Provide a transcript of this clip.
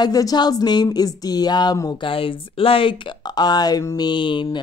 Like, the child's name is Tiamo, guys. Like, I mean,